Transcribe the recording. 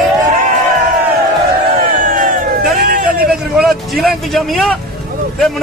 डरी दी टल्ली बिच रौह्ना जिला इंतजामिया ते।